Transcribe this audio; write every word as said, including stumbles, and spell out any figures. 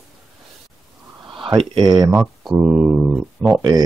はい、えー、Mac の、えー